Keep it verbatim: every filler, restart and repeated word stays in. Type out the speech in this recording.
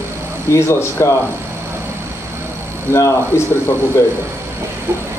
Izlaska na ispred fakulteta.